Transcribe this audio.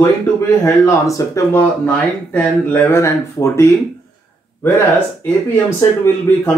Going to be held on September 9, 10, 11 and 14, whereas AP EAMCET will be